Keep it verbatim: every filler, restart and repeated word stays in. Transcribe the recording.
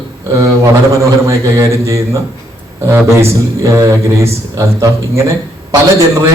ഏഹ് വളരെ മനോഹരമായി കൈകാര്യം ചെയ്യുന്ന ഏഹ് ബേസിൽ, ഏഹ് ഗ്രേസ്, അൽത്താഫ്, ഇങ്ങനെ പല ജനറേഷൻ.